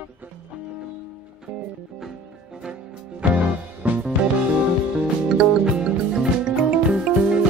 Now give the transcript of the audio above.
(no speech)